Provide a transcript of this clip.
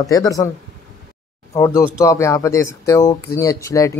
आते हैं दर्शन। और दोस्तों आप यहाँ पे देख सकते हो कितनी अच्छी लाइटिंग।